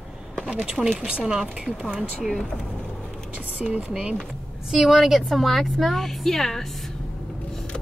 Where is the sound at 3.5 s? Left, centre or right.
Right.